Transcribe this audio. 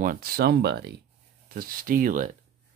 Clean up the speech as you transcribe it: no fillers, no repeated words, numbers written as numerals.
Want somebody to steal it.